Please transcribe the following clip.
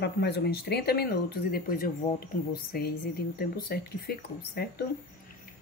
Por mais ou menos 30 minutos e depois eu volto com vocês e digo o tempo certo que ficou, certo?